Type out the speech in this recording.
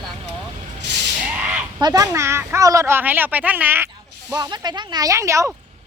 ไปทางหน้าเขาเอารถออกให้แล้วไปทางหน้าบอกมันไปทางหน้าอย่างเดียว